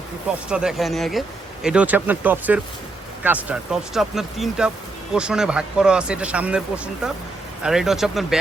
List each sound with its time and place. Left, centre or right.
0.5 s speech: centre